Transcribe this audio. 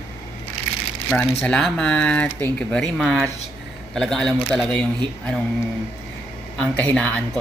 Maraming salamat. Thank you very much. Talagang alam mo talaga yung anong ang kahinaan ko.